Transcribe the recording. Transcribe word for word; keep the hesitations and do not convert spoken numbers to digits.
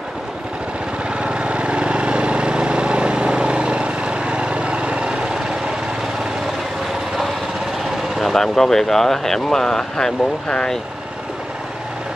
Nhà tạm có việc ở hẻm hai bốn hai.